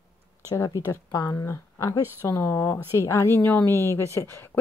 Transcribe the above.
C'era Peter Pan. Ah, questi sono, sì, ah, gli gnomi, questi.